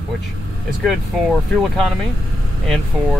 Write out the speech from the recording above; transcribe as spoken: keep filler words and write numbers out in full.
which is good for fuel economy and for